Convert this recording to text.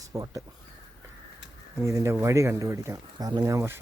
Spot. ഇനി ഇതിന്റെ വഴി കണ്ടുപിടിക്കണം. കാരണം ഞാൻ വർഷം.